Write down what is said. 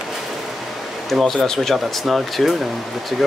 Then we also got to switch out that snug too, then we're good to go.